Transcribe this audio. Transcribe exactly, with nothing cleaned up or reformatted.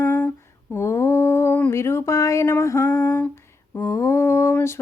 ఓం విరూపాయ నమః. ఓం.